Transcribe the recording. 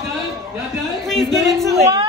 Y'all done? Please get into it.